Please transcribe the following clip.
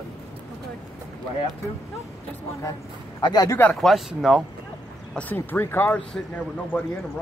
Okay. Do I have to? Nope, just one. Okay. I do got a question though. I seen three cars sitting there with nobody in them.